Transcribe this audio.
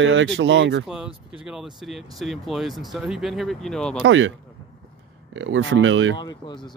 Extra longer. Closed because you got all the city employees and stuff. Have you been here? You know about. Oh yeah. Okay. Yeah, we're familiar. The lobby closes.